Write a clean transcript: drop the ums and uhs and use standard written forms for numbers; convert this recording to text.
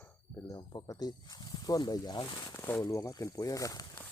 เป็นเรื่องปกติส่วนใบยางก็ลวงให้เป็นปุ๋ยครับ